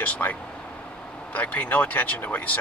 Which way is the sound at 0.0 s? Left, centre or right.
Left.